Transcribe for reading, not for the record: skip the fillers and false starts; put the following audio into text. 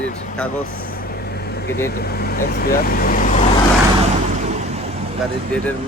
কাগজ date expire, গাড়ির ডেটের।